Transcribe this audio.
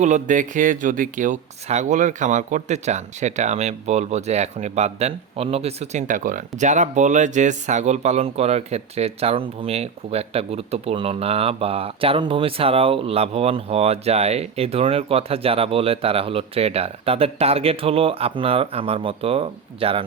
গুলো দেখে যদি কেউ ছাগলের খামার করতে চান, সেটা আমি বলবো যে এখনই বাদ দেন, অন্য কিছু চিন্তা করেন। যারা বলে যে ছাগল পালন করার ক্ষেত্রে চারণভূমি খুব একটা গুরুত্বপূর্ণ না বা চারণভূমি ছাড়াও লাভবান হওয়া যায়, এই ধরনের কথা যারা বলে তারা হলো ট্রেডার। তাদের টার্গেট হলো আপনার আমার মতো যারা